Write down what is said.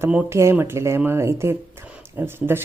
तर मोठी आहे म्हटलेलं आहे. मग इथे.